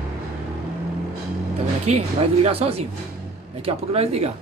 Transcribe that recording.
Tá vendo aqui? Vai desligar sozinho. Daqui a pouco ele vai desligar.